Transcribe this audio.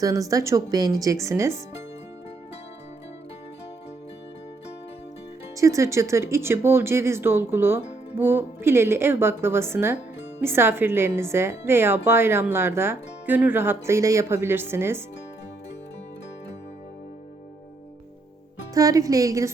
Yaptığınızda çok beğeneceksiniz. Çıtır çıtır içi bol ceviz dolgulu bu pileli ev baklavasını misafirlerinize veya bayramlarda gönül rahatlığıyla yapabilirsiniz. Tarifle ilgili